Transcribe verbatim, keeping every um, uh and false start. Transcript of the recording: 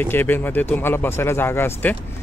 केबिनमध्ये तुम्हाला बसायला जागा असते.